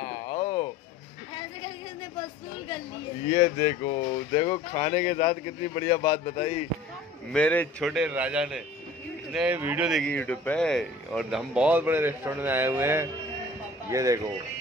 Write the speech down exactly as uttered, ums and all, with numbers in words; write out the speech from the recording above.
आओ। ऐसे करके इसने वसूल कर लिए। ये देखो देखो खाने के साथ कितनी बढ़िया बात बताई मेरे छोटे राजा ने। इसने वीडियो देखी यूट्यूब पे और हम बहुत बड़े रेस्टोरेंट में आए हुए हैं। ये देखो।